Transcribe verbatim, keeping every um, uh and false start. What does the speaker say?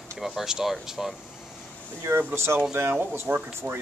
Get my first start. It was fun. Then you were able to settle down. What was working for you?